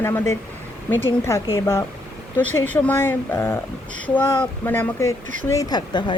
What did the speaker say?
আমাদের মিটিং থাকে বা, তো সেই সময় শোয়া মানে আমাকে একটু শুয়েই থাকতে হয়।